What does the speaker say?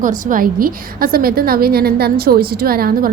കുറച്ച് വൈകി. ആ സമയത്ത് നവ്യ ഞാൻ എന്താണെന്ന് ചോദിച്ചിട്ട് വരാമെന്ന് പറഞ്ഞു.